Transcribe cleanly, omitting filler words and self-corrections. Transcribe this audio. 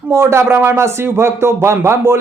મોટા પ્રમાણમાં શિવ ભક્તો ભમ ભમ બોલે.